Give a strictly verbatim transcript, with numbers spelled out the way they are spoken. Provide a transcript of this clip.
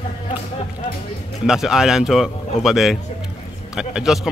And that's the island over there. I, I just come.